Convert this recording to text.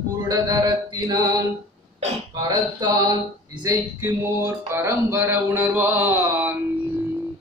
புருடதரத்தினான் பரத்தான் இசைக்குமோர் பரம்பர உணர்வான்.